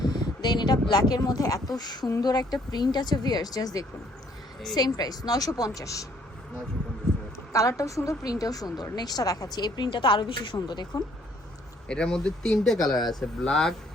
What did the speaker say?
দেন এটা ব্ল্যাকের মধ্যে এত সুন্দর একটা প্রিন্ট আছে ভিউয়ার্স, জাস্ট দেখুন। Same price 950। 950 টাকা। কালারটাও সুন্দর, প্রিন্টটাও সুন্দর। নেক্সটটা দেখাচ্ছি, এই প্রিন্টটা তো আরো বেশি সুন্দর, দেখুন। এটার মধ্যে তিনটে কালার আছে, ব্ল্যাক।